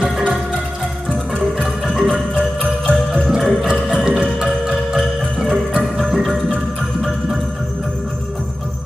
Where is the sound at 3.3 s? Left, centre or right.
Centre.